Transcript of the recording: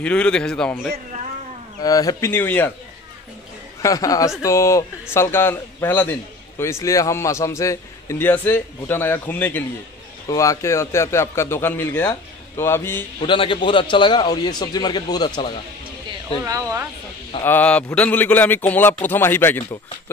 Hero hero দেখাইছে তামাম রে। Happy new year. आज तो साल का पहला दिन, तो इसलिए हम असम से, इंडिया से भूटान आया घूमने के लिए। तो आके आते आते आपका दुकान मिल गया। तो अभी भूटान आके बहुत अच्छा लगा और ये सब्जी मार्केट बहुत अच्छा लगा। ठीक है, और आओ आप। ভূটান বুলি ক'লে আমি কমলা প্ৰথম আহি পায় কিন্তু। তো।